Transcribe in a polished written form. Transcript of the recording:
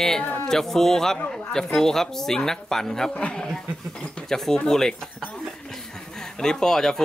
จะฟูครับจะฟูครับสิงห์นักปั่นครับ จะฟูปูเหล็ก อันนี้พ่อจะฟู